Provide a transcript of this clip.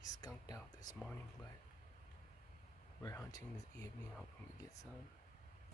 Skunked out this morning, but we're hunting this evening, hoping we get some.